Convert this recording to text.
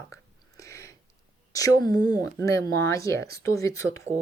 Чому немає 100%